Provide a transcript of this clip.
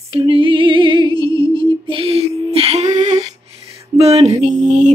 Sleep in heavenly.